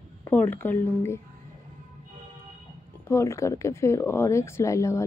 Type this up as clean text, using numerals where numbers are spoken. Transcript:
Fold कर लूँगी। Fold करके फिर और एक सिलाई लगा।